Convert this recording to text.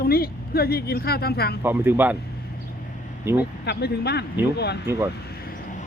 ตรงนี้เพื่อที่กินข้าวตามสั่ง พอมาถึงบ้าน หิว กลับไม่ถึงบ้าน หิว ก่อน หิวก่อน